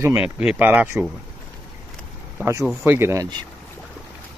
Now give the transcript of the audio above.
Jumento, que veio parar a chuva. A chuva foi grande.